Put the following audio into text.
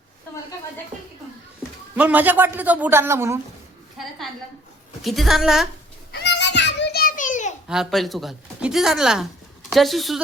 तुम्हाला काय मजा केली का? मला मजाक वाटली तो बूट आणला म्हणून. खरंच आणलं. कितीच आणला? हा, पहिले तू घाल. कितीच आणला? जर्सी सुद्धा.